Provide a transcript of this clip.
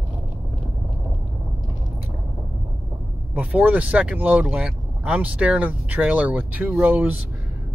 Before the second load went, I'm staring at the trailer with two rows